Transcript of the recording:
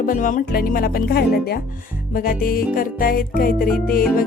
बनवा म्हटलं आणि मला पण खायला द्या. बघा, ते करतायत काहीतरी तेल.